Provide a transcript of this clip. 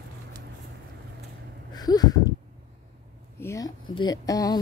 Whew. Yeah, the